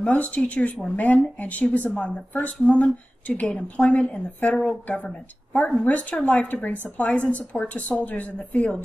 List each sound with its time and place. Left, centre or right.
0.1 s a woman's voice: left